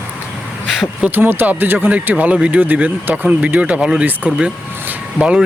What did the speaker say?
প্রথমত আপনি যখন একটি ভালো ভিডিও দিবেন তখন ভিডিওটা ভালো রিচ করবে। ভালো।